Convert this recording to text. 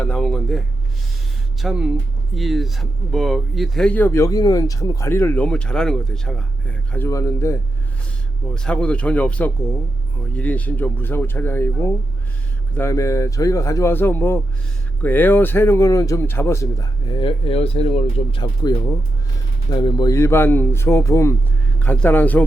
나온 건데 참 이 대기업 여기는 참 관리를 너무 잘하는 것 같아요. 차가 가져왔는데 뭐 사고도 전혀 없었고 1인 신조 무사고 차량이고, 그 다음에 저희가 가져와서 뭐 그 에어 새는 거는 좀 잡았습니다. 에어 새는 거는 좀 잡고요. 그 다음에 뭐 일반 소모품, 간단한 소모품.